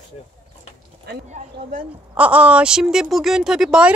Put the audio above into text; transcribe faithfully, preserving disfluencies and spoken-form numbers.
Aa, şimdi bugün tabii bayram.